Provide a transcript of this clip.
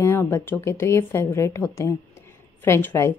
हैं और बच्चों के तो ये फेवरेट होते हैं फ्रेंच फ्राइज़।